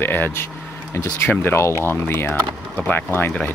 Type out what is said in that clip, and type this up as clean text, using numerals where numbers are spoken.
The edge and just trimmed it all along the black line that I had.